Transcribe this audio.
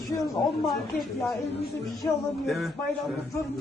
Yaşıyoruz 10 market ya, elimize bir şey alamıyoruz. Bayramda.